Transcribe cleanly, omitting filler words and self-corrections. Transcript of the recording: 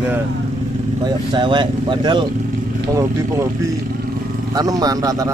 Kayak cewek, padahal penghobi-penghobi tanaman rata-rata.